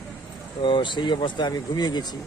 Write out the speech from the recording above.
তো সেই অবস্থায় আমি ঘুমিয়ে গেছি।